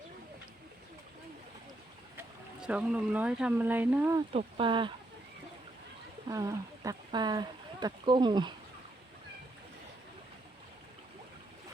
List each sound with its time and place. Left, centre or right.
2.1 s speech: centre
4.3 s speech: right
6.2 s speech: centre